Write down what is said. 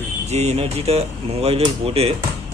যে এনার্জিটা মোবাইলের বোর্ডে।